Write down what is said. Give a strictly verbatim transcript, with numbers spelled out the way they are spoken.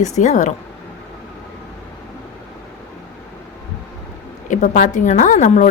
ஈஸியாக வரும். இப்போ பார்த்தீங்கன்னா நம்மளோட.